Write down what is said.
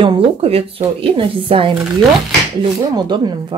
Берем луковицу и нарезаем ее любым удобным